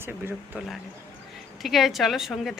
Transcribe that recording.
বিরক্ত লাগে। ঠিক আছে, চলো সঙ্গে।